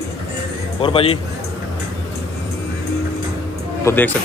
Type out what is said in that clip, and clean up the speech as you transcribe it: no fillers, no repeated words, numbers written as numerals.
और भाजी तो देख सकते।